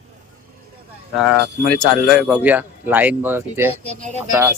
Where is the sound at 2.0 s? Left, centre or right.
Centre.